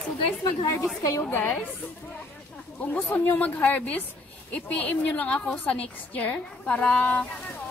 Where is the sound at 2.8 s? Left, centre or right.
Left.